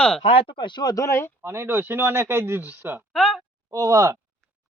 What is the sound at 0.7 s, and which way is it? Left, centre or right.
Speech, left.